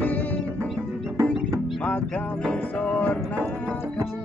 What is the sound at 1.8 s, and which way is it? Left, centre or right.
Music, left.